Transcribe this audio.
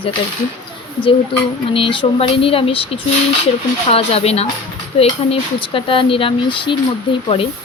যাক আর কি, যেহেতু মানে সোমবারে নিরামিষ কিছুই সেরকম খাওয়া যাবে না, তো এখানে ফুচকাটা নিরামিষের মধ্যেই পড়ে।